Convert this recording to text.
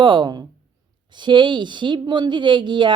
এবং সেই শিব মন্দিরে গিয়া।